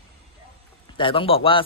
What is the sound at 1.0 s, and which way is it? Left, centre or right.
Speech, centre.